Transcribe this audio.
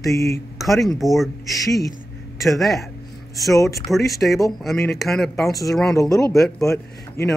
the cutting board sheath to that. So it's pretty stable. I mean, it kind of bounces around a little bit, but